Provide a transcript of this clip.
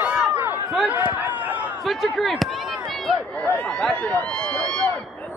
Switch! Switch your cream! Back.